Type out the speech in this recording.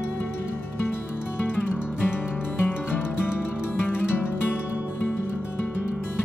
(no speech)